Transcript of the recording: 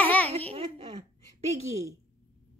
Big yee.